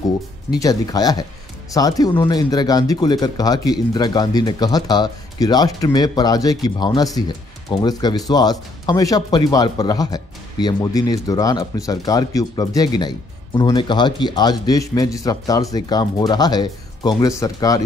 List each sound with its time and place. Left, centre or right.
0.6 s speech: centre